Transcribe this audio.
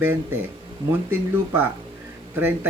20. Muntinlupa, 30.